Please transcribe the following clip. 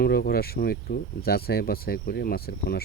সংগ্রহ করার সময় একটু যাচাই বাছাই করে মাছের পোনা।